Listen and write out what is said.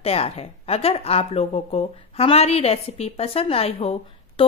तैयार है। अगर आप लोगों को हमारी रेसिपी पसंद आई हो तो।